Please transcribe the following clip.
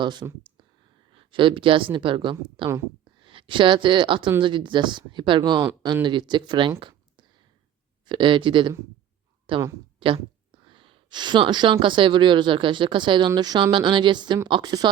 Olsun. Şöyle bir gelsin Hipergo. Tamam. İşareti atınca gideceğiz. Hipergo önüne gidecek. Frank. Gidelim. Tamam. Gel. Şu an kasayı vuruyoruz arkadaşlar. Kasayı dondur. Şu an ben öne geçtim. Aksesuar.